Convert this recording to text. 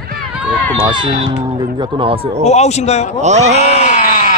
조금 아쉬운 경기가 또 나왔어요. 아웃인가요? 아.